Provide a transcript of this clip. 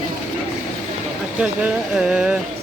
Arkadaşlar.